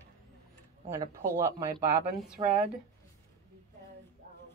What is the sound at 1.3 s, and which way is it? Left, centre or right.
A woman's voice, centre.